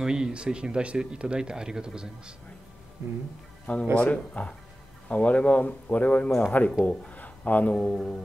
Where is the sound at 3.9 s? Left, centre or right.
Left.